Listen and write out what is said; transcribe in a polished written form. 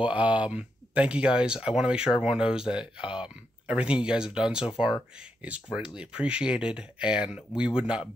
Thank you guys. I want to make sure everyone knows that everything you guys have done so far is greatly appreciated, and we would not